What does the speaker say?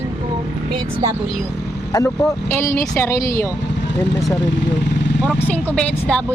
BHW. Ano po? Elni Cerillo. El Nesarillo. Purok 5 BHW.